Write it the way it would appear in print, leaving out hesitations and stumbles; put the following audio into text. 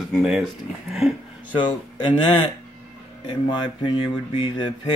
Nasty. So, and that, in my opinion, would be the